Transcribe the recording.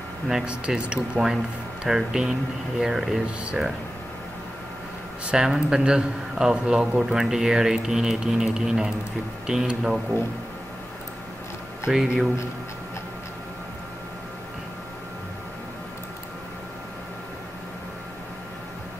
Next is 2.13. Here is 7 bundle of logo, 20 here, 18, 18, 18 and 15 logo. Preview.